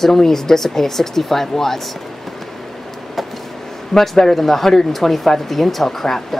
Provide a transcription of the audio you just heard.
It only needs to dissipate 65 watts. Much better than the 125 that the Intel crap